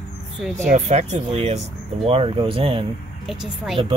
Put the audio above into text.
Through there. So effectively, as the water goes in, it just like the